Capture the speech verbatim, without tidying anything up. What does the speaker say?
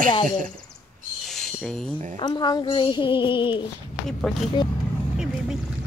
Daddy. Shane. I'm hungry. Hey, Porky. Hey, baby.